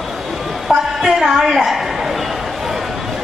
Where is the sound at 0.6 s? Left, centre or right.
Centre.